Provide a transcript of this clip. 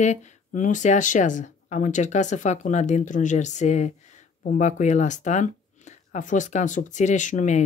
Nu se așează. Am încercat să fac una dintr-un jersey bumbac cu elastan. A fost cam subțire și nu mi-a